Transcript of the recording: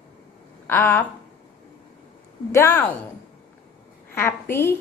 Up, down. Happy.